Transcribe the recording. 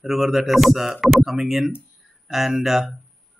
river that is coming in, and